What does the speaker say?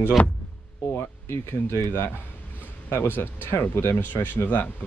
Off, or you can do that. That was a terrible demonstration of that, but